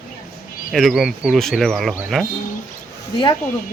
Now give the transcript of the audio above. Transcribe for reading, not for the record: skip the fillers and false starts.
এরকম পুরুষ হলে ভালো হয় না? বিয়া করুক।